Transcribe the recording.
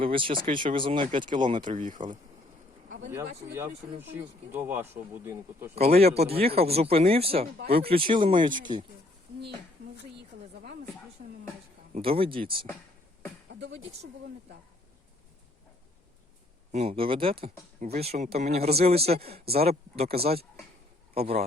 Ви ще скажіть, що ви за мною 5 кілометрів їхали. А ви не бачили Я включив включених маячків? до вашого будинку. Точно. Коли я під'їхав, зупинився, ви включили маячки. Ні, ми вже їхали за вами з включеними маячками. Доведіться. А доведіть, що було не так. Ну, доведете? Ви що там мені грозилися зараз доказати обратно.